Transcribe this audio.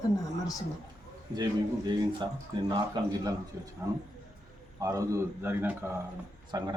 నరసింహ. జై భీమ్, జై హింద్ సార్. నేను నాగర్కర్నూలు జిల్లా నుంచి వచ్చినాను. ఆ రోజు జరిగిన సంఘటన.